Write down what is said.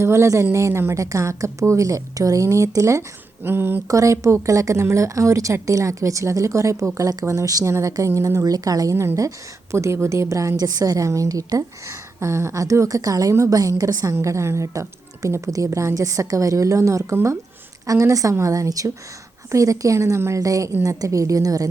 അതുപോലെ തന്നെ നമ്മുടെ കാക്കപ്പൂവിൽ ടൊറീനിയത്തിൽ കുറേ പൂക്കളൊക്കെ നമ്മൾ ആ ഒരു ചട്ടിയിലാക്കി വെച്ചില്ല, അതിൽ കുറേ പൂക്കളൊക്കെ വന്നു. പക്ഷെ ഞാനതൊക്കെ ഇങ്ങനെ നുള്ളി കളയുന്നുണ്ട്, പുതിയ പുതിയ ബ്രാഞ്ചസ് വരാൻ വേണ്ടിയിട്ട്. അതുമൊക്കെ കളയുമ്പോൾ ഭയങ്കര സങ്കടമാണ് കേട്ടോ. പിന്നെ പുതിയ ബ്രാഞ്ചസ്സൊക്കെ വരുമല്ലോ എന്ന് ഓർക്കുമ്പം അങ്ങനെ സമാധാനിച്ചു. അപ്പോൾ ഇതൊക്കെയാണ് നമ്മളുടെ ഇന്നത്തെ വീഡിയോ എന്ന് പറയുന്നത്.